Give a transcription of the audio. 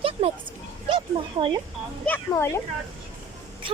Yapma kızım. Yapma oğlum. Yapma oğlum.